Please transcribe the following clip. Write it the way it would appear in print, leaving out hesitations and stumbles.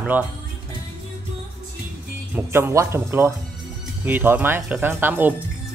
Loa 100W cho một loa, nghi thoải mái, trở kháng 8 ohm.